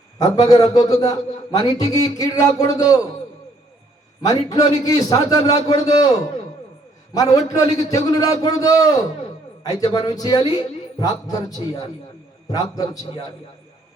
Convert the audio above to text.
పద్మ గారు అర్థమవుతుందా? మన ఇంటికి కీడు రాకూడదు, మన ఇంట్లోనికి సాతాను రాకూడదు, మన ఒంట్లోనికి తెగులు రాకూడదు. అయితే మనం ఏం చేయాలి? ప్రార్థన చేయాలి, ప్రార్థన చేయాలి.